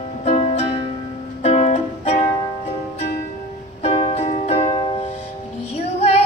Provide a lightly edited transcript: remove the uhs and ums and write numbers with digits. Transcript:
When you